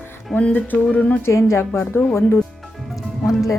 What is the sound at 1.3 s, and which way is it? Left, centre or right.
Speech, left.